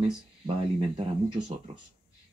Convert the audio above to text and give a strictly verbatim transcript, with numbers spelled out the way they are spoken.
Va a alimentar a muchos otros.